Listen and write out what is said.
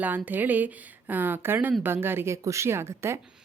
ಅಂತ ಹೇಳಿ ಕರ್ಣನ್ ಬಂಗಾರಿಗೆ ಖುಷಿ ಆಗುತ್ತೆ.